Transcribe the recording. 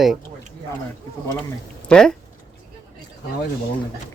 কিছু বলার নেই। হ্যাঁ। খানা বলার নেই।